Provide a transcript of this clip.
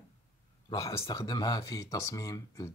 راح أستخدمها في تصميم.